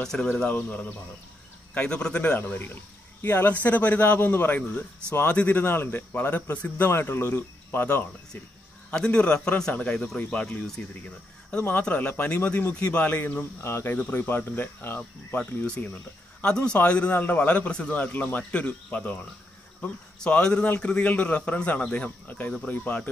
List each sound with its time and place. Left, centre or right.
0.0 s a man's voice: centre
0.5 s speech: left
2.4 s speech: left
6.9 s speech: left
8.9 s a man's voice: centre; by 15.0 s left
15.3 s speech: centre
20.2 s a man's voice: centre